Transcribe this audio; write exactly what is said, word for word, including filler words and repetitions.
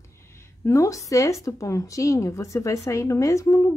No sexto pontinho, você vai sair no mesmo lugar.